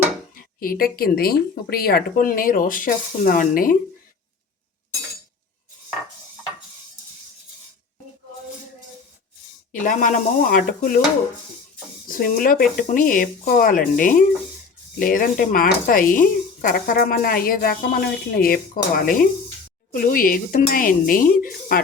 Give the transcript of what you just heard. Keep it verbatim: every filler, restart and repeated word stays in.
Heat ఎక్కింది. ఇప్పుడు ఈ అటుకుల్ని రోస్ట్ చేసుకుందామండి. ఇలా మనము అటుకులు సిమ్లో పెట్టుకుని వేపుకోవాలండి, లేదంటే మాడతాయి. కరకరమని అయ్యేదాకా మనం వీటిని వేపుకోవాలి. అటుకులు ఏగుతున్నాయండి.